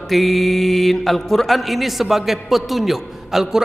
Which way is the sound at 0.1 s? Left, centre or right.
Centre.